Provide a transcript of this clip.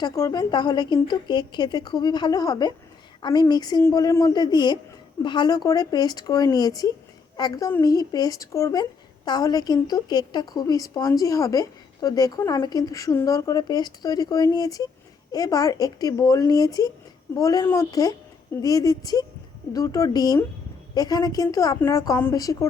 করবেন, তাহলে কিন্তু কেক খেতে খুবই ভালো হবে। আমি মিক্সিং বোলের মধ্যে দিয়ে ভালো করে পেস্ট করে নিয়েছি। একদম মিহি পেস্ট করবেন, তাহলে কিন্তু কেকটা খুবই স্পঞ্জি হবে। তো দেখুন, আমি কিন্তু সুন্দর করে পেস্ট তৈরি করে নিয়েছি। এবার একটি বোল নিয়েছি, বোলের মধ্যে দিয়ে দিচ্ছি দুটো ডিম। এখানে কিন্তু আপনারা কম বেশি।